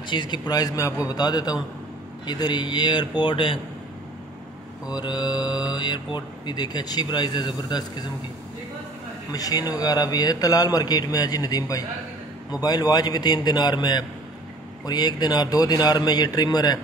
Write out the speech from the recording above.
चीज़ की प्राइस मैं आपको बता देता हूँ। इधर ही ये एयरपोर्ट है और एयरपोर्ट भी देखें, अच्छी प्राइस है, ज़बरदस्त किस्म की मशीन वगैरह भी है। तलाल मार्केट में है जी नदीम भाई। मोबाइल वॉच भी 3 दिनार में है और ये 1 दिनार 2 दिनार में ये ट्रिमर है।